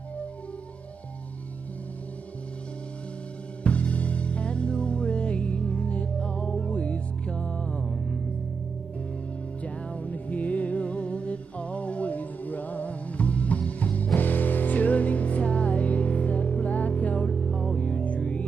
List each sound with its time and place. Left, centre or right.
3.6 s music: left
9.6 s music: left